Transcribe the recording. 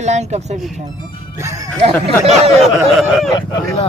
Line कब से बिछा है?